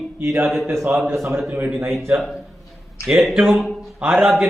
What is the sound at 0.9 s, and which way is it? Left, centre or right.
Speech, right.